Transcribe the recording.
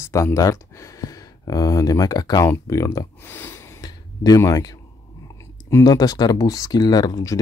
Standart, demak, akkaunt bu yerda. Demak, undan tashqari bu skilllar juda.